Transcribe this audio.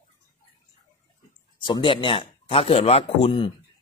สมเด็จเนี่ยถ้าเกิดว่าคุณ